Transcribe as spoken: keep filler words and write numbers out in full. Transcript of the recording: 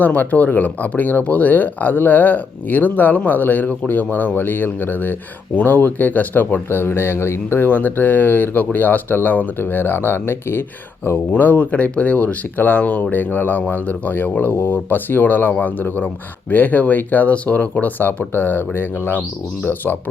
மற்றவர்களும். அப்படிங்கிற போது அதில் இருந்தாலும் அதில் இருக்கக்கூடிய மன வலிகள்ங்கிறது உணவுக்கே கஷ்டப்பட்ட விடயங்கள். இன்று வந்துட்டு இருக்கக்கூடிய ஹாஸ்டல்லாம் வந்துட்டு வேறு. ஆனால் அன்னைக்கு உணவு கிடைப்பதே ஒரு சிக்கலான விடயங்களெல்லாம் வாழ்ந்திருக்கோம். எவ்வளோ ஒரு பசியோடலாம் வாழ்ந்திருக்கிறோம். வேக வைக்காத சோறை கூட சாப்பிட்ட விடயங்கள்லாம் உண்டு. ஸோ.